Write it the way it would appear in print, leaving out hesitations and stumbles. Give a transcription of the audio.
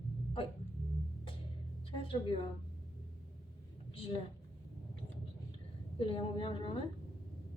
Oj, co ja zrobiłam? Źle. Ile ja mówiłam, że mamy?